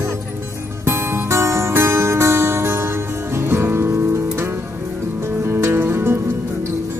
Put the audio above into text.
(no speech)